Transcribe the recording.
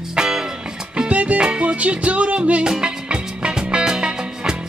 Baby, what you do to me?